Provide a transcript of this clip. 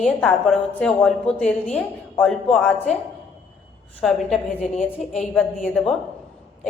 তারপরে হচ্ছে অল্প তেল দিয়ে অল্প আঁচে সয়াবিনটা ভেজে নিয়েছি। এইবার দিয়ে দেবো।